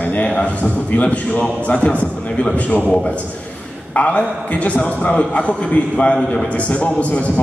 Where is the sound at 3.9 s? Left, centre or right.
Left.